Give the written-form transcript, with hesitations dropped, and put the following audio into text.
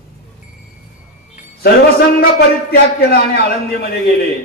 सर्वसंग परित्याग केला आणि आळंदीमध्ये गेले.